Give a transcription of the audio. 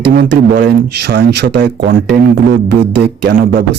প্রতিমন্ত্রী বলেন, সহিংসতায় কন্টেন্টগুলোর বিরুদ্ধে কেন ব্যবস্থা